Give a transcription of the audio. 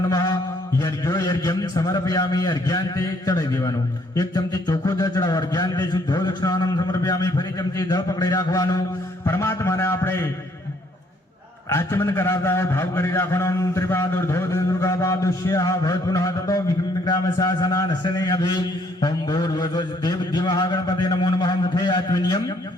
નમઃ. યર્ઘ્યો યર્ઘ્યમ સમર્પયામિ. અર્ઘ્યાંતે ચડાવી દેવાનું. એક ચમચી ચોખ્ખું જળ ચડાવો. અર્ઘ્યાંતે શુદ્ધો દક્ષિણાનમ સમર્પયામિ. ફરી ચમચી જળ પકડી રાખવાનું. પરમાત્માને આપણે આચમન કરાવતા ભાવ કરી રાખવાનો. ત્રિપાદુર્ધો દુર્ગાપાદુષ્ય ભવત પુનઃ તતો વિક્રમ શાસનાનસને અભિ. ઓમ ભૂર્ભુવઃ દેવ મહાગણપતે નમો નમઃ. મુખે આચમનીયમ.